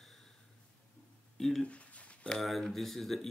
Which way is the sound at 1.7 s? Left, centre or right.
Left.